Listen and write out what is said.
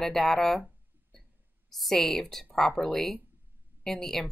Metadata saved properly in the